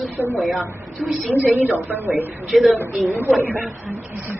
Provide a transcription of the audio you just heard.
氛围啊，就会形成一种氛围，觉得淫秽。